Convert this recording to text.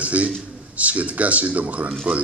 Σχετικά σύντομο χρονικό.